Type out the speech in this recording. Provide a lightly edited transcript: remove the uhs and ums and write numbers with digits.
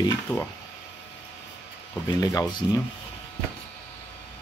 Feito, ó. Ficou bem legalzinho.